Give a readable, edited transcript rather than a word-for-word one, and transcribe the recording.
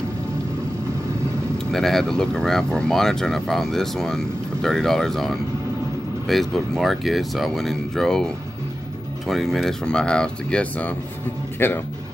And then I had to look around for a monitor, and I found this one for $30 on Facebook Market. So I went and drove 20 minutes from my house to get some, get them.